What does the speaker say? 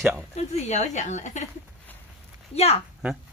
响了，自己摇响了。呀。嗯。